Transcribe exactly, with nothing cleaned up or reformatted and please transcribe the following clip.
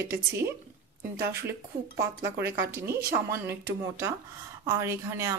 কেটেছি, এটা আসলে খুব পাতলা করে কাটিনি, সামান্য একটু মোটা। আর এখানে।